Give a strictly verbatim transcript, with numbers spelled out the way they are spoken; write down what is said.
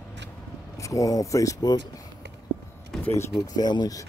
What's going on, Facebook? Facebook families.